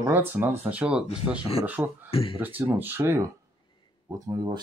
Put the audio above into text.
Собраться, надо сначала достаточно хорошо растянуть шею. Вот мы во